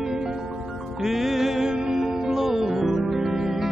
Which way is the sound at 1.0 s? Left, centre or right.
Centre.